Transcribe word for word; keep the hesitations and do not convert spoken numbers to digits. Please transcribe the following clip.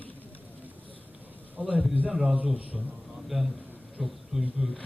Allah hepinizden razı olsun. Ben çok duygu